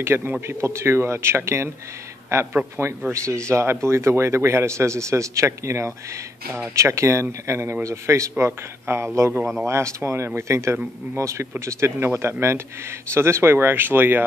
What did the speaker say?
Get more people to check in at Brookepointe versus I believe the way that we had it says check, you know, check in, and then there was a Facebook logo on the last one, and we think that most people just didn't know what that meant. So this way we're actually